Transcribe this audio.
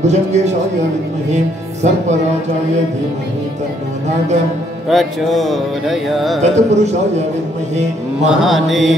भुजंगेशाय विद्महे सर्पराजाय धीमहि तन्नो नाग प्रचोदयात्. तत्पुरुषाय विद्महे महादेव.